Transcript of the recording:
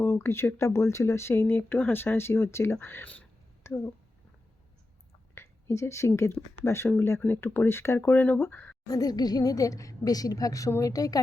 কিছু একটা বলছিল, সেই নিয়ে একটু হাসাহাসি হচ্ছিলো। তো এই যে সিঙ্কের বাসনগুলো এখন একটু পরিষ্কার করে নেবো। আমাদের গৃহিণীদের বেশিরভাগ সময়টাই।